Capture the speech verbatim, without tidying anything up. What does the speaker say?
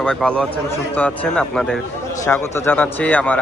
সবাই ভালো আছেন, সুস্থ আছেন। আপনাদের স্বাগত জানাচ্ছি আমার।